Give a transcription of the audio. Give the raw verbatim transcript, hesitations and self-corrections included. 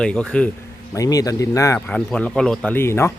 ยก็คือไม้มีดดันดินหน้าผานพวนแล้วก็โรตารี่เนาะ